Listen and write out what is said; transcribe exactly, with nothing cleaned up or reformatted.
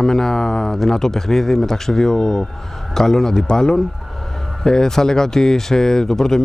Ένα δυνατό παιχνίδι μεταξύ δύο καλών αντιπάλων. Ε, θα έλεγα ότι σε το πρώτο.